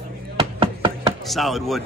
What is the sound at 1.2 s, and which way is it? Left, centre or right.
Speech, centre.